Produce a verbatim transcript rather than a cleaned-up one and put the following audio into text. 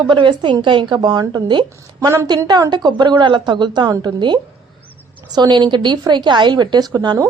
కొబ్బరి వేస్తే ఇంకా ఇంకా బాగుంటుంది. మనం తింటా ఉంటే కొబ్బరి కూడా అలా తగులుతూ ఉంటుంది. సో నేను ఇంకా డీప్ ఫ్రైకి ఆయిల్ పెట్టేసుకున్నాను.